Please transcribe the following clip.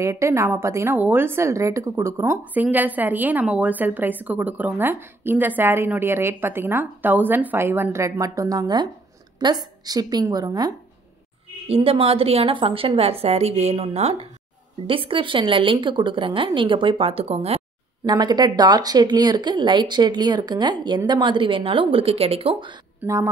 Rate நாம் பார்த்தீங்கன்னா wholesale ரேட்டுக்கு கொடுக்குறோம். சிங்கிள் சாரியே நம்ம ஹோல்சேல் ப்ரைஸுக்கு கொடுக்குறோங்க. இந்த சாரியினுடைய ரேட் பார்த்தீங்கன்னா 1500 மட்டும்தாங்க. ப்ளஸ் ஷிப்பிங் வருங்க. இந்த மாதிரியான ஃபங்க்ஷன் வேர் சாரீ வேணும்னா டிஸ்கிரிப்ஷனில் லிங்க் கொடுக்குறேங்க, நீங்கள் போய் பார்த்துக்கோங்க. நம்மக்கிட்ட டார்க் ஷேட்லேயும் இருக்குது, லைட் ஷேட்லேயும் இருக்குங்க. எந்த மாதிரி வேணாலும் உங்களுக்கு கிடைக்கும். நாம்.